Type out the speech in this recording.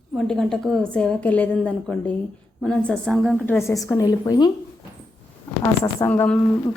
1 గంటకు సేవకి వెళ్ళేది ఉందనుకోండి, మనం సత్సంగంకి డ్రెస్ వేసుకొని వెళ్ళిపోయి ఆ సత్సంగం.